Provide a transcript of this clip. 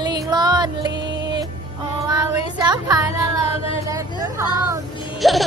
Feeling lonely. Oh, I wish I find a lover that could hold me.